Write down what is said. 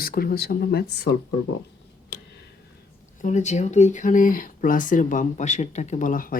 করে হচ্ছে আমরা ম্যাথ সলভ করব। তাহলে যেহেতু এখানে প্লাসের বাম পাশেরটাকে বলা হয়।